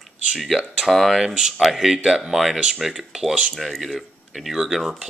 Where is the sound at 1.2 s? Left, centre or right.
Centre.